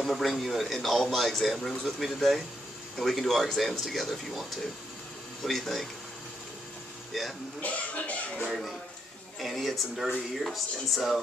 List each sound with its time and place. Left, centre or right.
0.0 s speech: centre
7.1 s speech: centre
7.6 s speech: left
8.5 s speech: centre